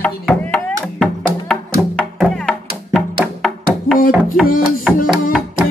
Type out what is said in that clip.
Aja.